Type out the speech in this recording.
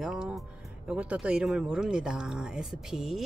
요것도 또 이름을 모릅니다. SP.